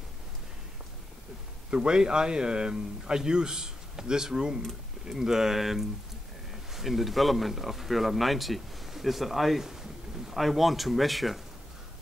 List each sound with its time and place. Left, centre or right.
1.7 s a man's voice: right; by 11.4 s centre